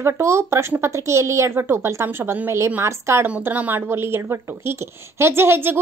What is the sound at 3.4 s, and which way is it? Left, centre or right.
A woman's voice, right.